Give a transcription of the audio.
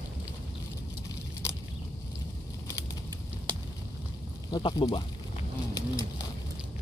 Natakbo ba? Mm.